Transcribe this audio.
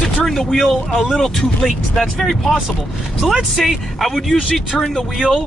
Turn the wheel a little too late. That's very possible. So let's say I would usually turn the wheel.